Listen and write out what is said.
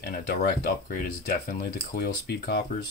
And a direct upgrade is definitely the Khalil Speedcoppers.